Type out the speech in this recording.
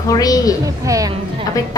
คอรี่ ไม่แพงค่ะ เอาไป